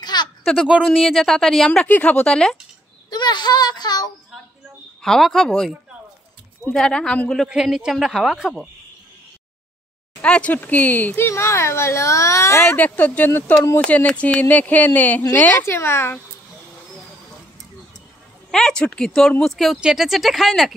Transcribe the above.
তো গরু নিয়ে যা তাড়াতাড়ি, আমরা কি খাবো তাহলে? তোমরা হাওয়া খাও। হাওয়া খাবো? যারা আমগুলো খেয়ে নিচ্ছে, আমরা হাওয়া খাবো। এই ছুটকি, কি মা বলো? এই দেখ তোর জন্য তরমুজ এনেছি, নে খেয়ে নে। নে। ঠিক আছে মা। হ্যাঁ ছুটকি, তরমুজ কেউ চেটে চেটে খায় নাকি?